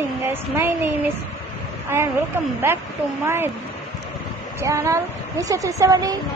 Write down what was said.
Guys, my name is and welcome back to my channel Mr. 370.